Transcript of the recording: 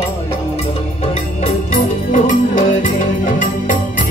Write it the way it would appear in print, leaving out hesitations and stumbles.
(no speech)